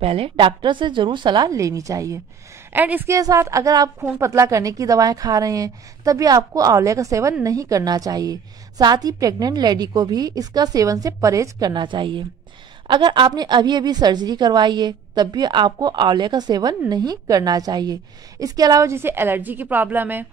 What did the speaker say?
पहले डॉक्टर से ज़रूर सलाह लेनी चाहिए। एंड इसके साथ अगर आप खून पतला करने की दवाएं खा रहे हैं तभी आपको आंवले का सेवन नहीं करना चाहिए। साथ ही प्रेग्नेंट लेडी को भी इसका सेवन से परहेज करना चाहिए। अगर आपने अभी अभी सर्जरी करवाई है तब भी आपको आंवले का सेवन नहीं करना चाहिए। इसके अलावा जिसे एलर्जी की प्रॉब्लम है।